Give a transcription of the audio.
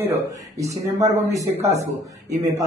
Y sin embargo no hice caso y me